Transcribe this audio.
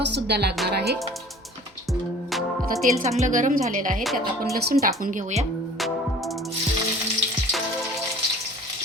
सुद्धा लागणार आहे. आता तेल चांगलं गरम झालेलं आहे, त्यात आपण लसूण टाकून घेऊया.